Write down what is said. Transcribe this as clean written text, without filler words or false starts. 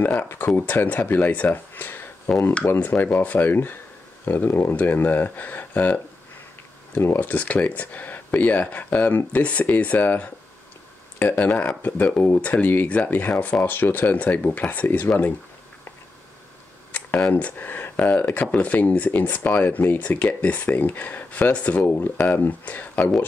An app called Turntabulator on one's mobile phone. I don't know what I'm doing there. I don't know what I've just clicked. But yeah, this is an app that will tell you exactly how fast your turntable platter is running. And a couple of things inspired me to get this thing. First of all, I watched